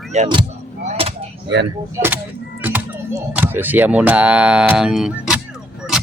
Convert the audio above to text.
Yan. Yan. So siya muna ang